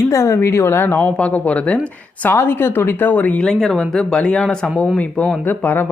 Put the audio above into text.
இந்த வீடியோவில் நாம் பார்க்க போகிறது சாதிக்க துடித்த ஒரு இளைஞர் வந்து பலியான சம்பவம் இப்போ வந்து.